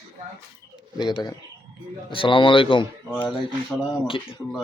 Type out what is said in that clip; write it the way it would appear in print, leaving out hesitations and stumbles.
দিকে থাকেন। আসসালামু আলাইকুম। ওয়ালাইকুম সালাম।